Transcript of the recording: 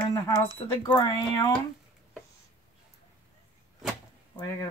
Burn the house to the ground. Wait, I gotta